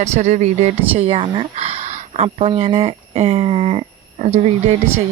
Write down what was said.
വിചാരിച്ചൊരു video ആയിട്ട് ചെയ്യാമെന്ന്. അപ്പോൾ ഞാൻ ഒരു വീഡിയോ ആയിട്ട്.